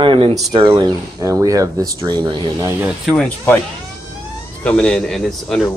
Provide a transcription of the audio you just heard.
I am in Sterling, and we have this drain right here. Now you got a 2-inch pipe coming in, and it's under.